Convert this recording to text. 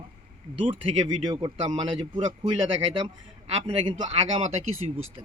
দূর থেকে ভিডিও করতাম, মানে যে পুরো খুইলা দেখাইতাম, আপনারা কিন্তু আগামাথা কিছুই বুঝতেন।